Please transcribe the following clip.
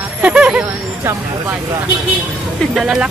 Pero ngayon, jumbo body na kami. Malalaki.